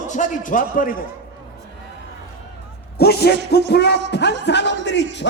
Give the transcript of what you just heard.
경찰이 좌버리고 99% 판사놈들이.